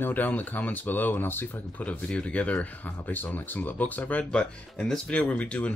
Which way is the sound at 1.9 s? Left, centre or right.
Centre.